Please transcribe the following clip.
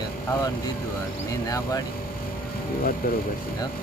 ખાવાનું કીધું, મેં ના પાડી. એ વાત બરોબર છે. હે?